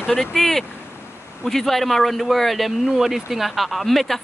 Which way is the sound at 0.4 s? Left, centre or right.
Centre.